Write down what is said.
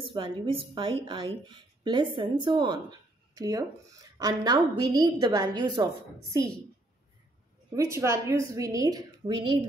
Value is pi I plus and so on. Clear? And now we need the values of C. Which values we need? We need